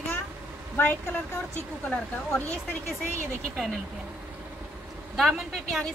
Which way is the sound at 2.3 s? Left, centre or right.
Left.